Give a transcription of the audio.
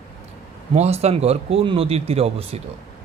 মহাস্থানগড় কোন নদীর তীরে অবস্থিত?